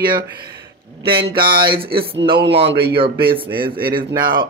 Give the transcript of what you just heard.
Then guys, it's no longer your business. It is now